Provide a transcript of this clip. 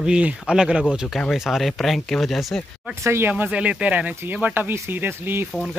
अभी अलग अलग हो चुके हैं भाई सारे प्रैंक की वजह से, बट सही है, मज़े लेते रहना चाहिए। बट अभी सीरियसली फ़ोन।